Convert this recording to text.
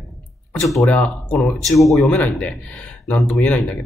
ちょっと俺はこの中国語読めないんで、なんとも言えないんだけど。